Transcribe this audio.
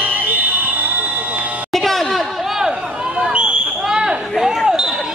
Technical.